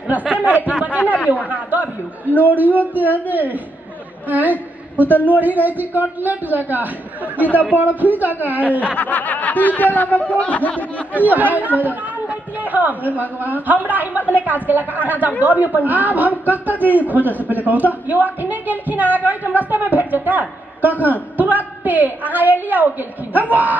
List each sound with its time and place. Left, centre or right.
0.3 s a sound: right
1.5 s a man's voice: right
2.2 s speech: left
2.5 s speech: right
8.6 s speech: left
11.1 s a man's voice: right